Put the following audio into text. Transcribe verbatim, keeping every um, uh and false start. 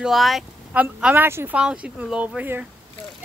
July. I'm I'm actually finally sleeping over here.